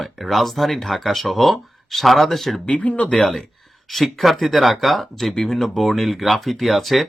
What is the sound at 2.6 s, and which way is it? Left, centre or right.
Speech, left.